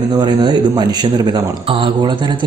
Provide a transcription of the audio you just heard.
എന്ന് പറയുന്നത് ഇത് മനുഷ്യനിർമ്മിതമാണ്. ആഗോളതലത്തിൽ.